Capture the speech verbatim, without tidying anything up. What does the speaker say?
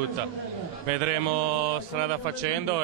Vedremo strada facendo.